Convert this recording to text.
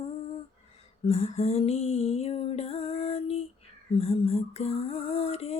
మహనీయుడాని మమకార.